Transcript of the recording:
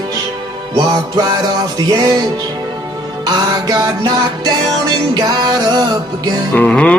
Walked right off the edge. I got knocked down and got up again.